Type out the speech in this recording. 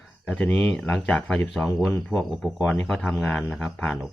แล้วทีนี้หลังจากไฟ 12 โวลต์พวกอุปกรณ์นี้เขาทำงานนะครับ ผ่าน